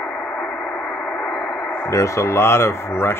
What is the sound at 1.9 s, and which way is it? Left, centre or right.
Speech, left.